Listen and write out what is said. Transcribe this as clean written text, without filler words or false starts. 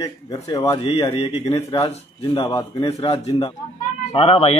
घर से आवाज़ यही आ रही है कि गणेश राज जिंदाबाद, गणेश राज जिंदाबाद। सारा भाई।